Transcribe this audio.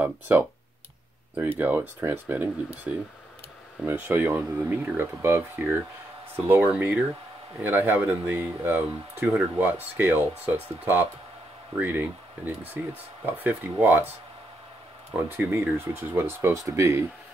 So there you go, it's transmitting, as you can see. I'm going to show you onto the meter up above here. It's the lower meter, and I have it in the 200 watt scale, so it's the top reading, and you can see it's about 50 watts on 2 meters, which is what it's supposed to be.